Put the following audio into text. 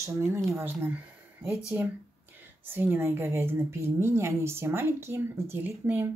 Ну, неважно. Эти свинина и говядина, пельмени, они все маленькие, эти элитные.